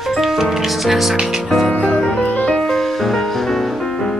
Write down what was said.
This is gonna start making it feel better.